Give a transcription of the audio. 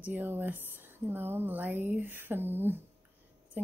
Deal with, you know, life and